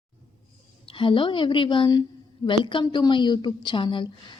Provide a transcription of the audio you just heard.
Hello everyone, welcome to my YouTube channel.